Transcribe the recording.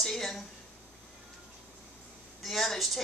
And the others take.